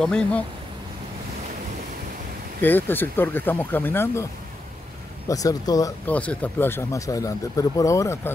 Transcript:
Lo mismo que este sector que estamos caminando va a ser todas estas playas más adelante, pero por ahora está.